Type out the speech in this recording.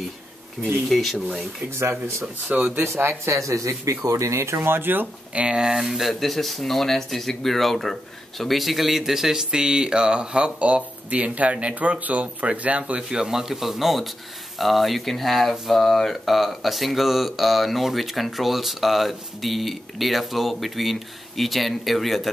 Communication link. Exactly. So this acts as a Zigbee coordinator module, and this is known as the Zigbee router. So basically this is the hub of the entire network. So for example, if you have multiple nodes, you can have a single node which controls the data flow between each and every other.